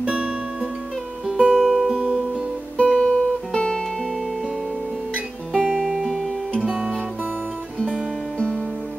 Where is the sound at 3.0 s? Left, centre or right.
Centre.